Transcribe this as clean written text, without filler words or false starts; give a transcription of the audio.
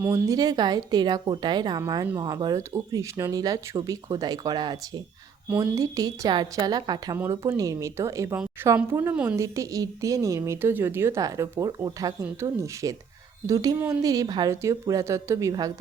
মন্দিরের গায়ে টেরাকোটায় রামায়ণ, মহাভারত ও কৃষ্ণলীলার ছবি খোদাই করা আছে। মন্দিরটি চারচালা কাঠামোর ওপর নির্মিত এবং সম্পূর্ণ মন্দিরটি ইট দিয়ে নির্মিত, যদিও তার ওপর ওঠা কিন্তু নিষেধ। দুটি মন্দিরই ভারতীয় পুরাতত্ত্ব বিভাগ।